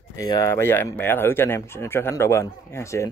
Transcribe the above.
Thì bây giờ em bẻ thử cho anh em so sánh độ bền hàng xịn.